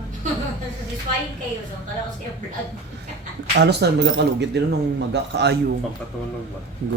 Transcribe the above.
Satisfying kayo. So, kala ko sa vlog. Alos na magapalugit dito nung maga kaayo. Pampatulog ba?